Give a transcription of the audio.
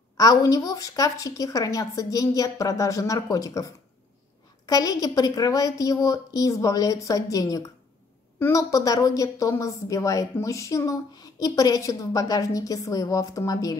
А у него в шкафчике хранятся деньги от продажи наркотиков. Коллеги прикрывают его и избавляются от денег. Но по дороге Томас сбивает мужчину и прячет в багажнике своего автомобиля.